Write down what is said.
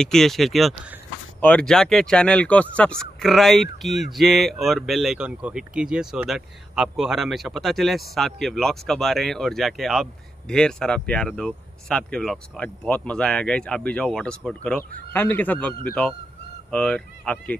कीजिए, शेयर कीजिए और जाके चैनल को सब्सक्राइब कीजिए और बेल आइकन को हिट कीजिए, सो that आपको हर हमेशा पता चले साथ के व्लॉग्स कब आ रहे हैं। और जाके आप ढेर सारा प्यार दो साथ के व्लॉग्स को। आज बहुत मज़ा आया गाइस, आप भी जाओ वाटर स्पोर्ट करो, फैमिली के साथ वक्त बिताओ और आपके।